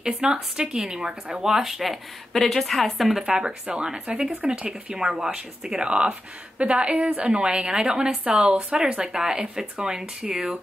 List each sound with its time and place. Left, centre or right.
0.0 s speech: centre
2.3 s a woman's voice: centre
3.3 s a woman's voice: right
8.2 s a woman's voice: right
8.7 s speech: centre